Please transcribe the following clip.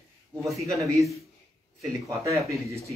वो वसीका नवीस से लिखवाता है अपनी रजिस्ट्री।